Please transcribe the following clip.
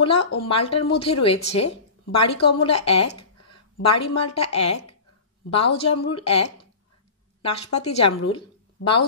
কমলা ও মাল্টার মধ্যে রয়েছে বাড়ি কমলা ১, বাড়ি মাল্টা ১, বাউ জামরুল ১, নাশপাতি জামরুল, বাউ।